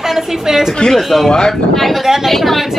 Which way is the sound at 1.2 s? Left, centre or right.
Centre.